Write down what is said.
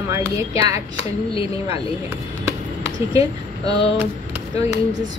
हमारे लिए क्या एक्शन लेने वाले हैं, ठीक है। तो एंजल्स।